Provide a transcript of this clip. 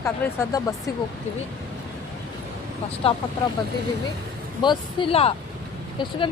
ಆದರೆ ಸದ್ಯ ಬಸ್ಸಿಗೆ ಹೋಗ್ತೀವಿ. ಬಸ್ ಸ್ಟಾಪ್ ಹತ್ರ ಬಂದಿದ್ದೀವಿ. ಬಸ್ ಇಲ್ಲ. ಎಷ್ಟು ಗಂಟೆ?